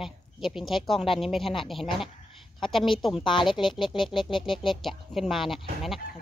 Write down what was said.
ยายพินใช้กล้องด้านนี้ไม่ถนัดเนี่ยเห็นไหมเนี่ยเขาจะมีตุ่มตาเล็กๆเล็กๆเล็กๆเล็กๆเล็กๆขึ้นมาเนี่ยเห็นไหมนะ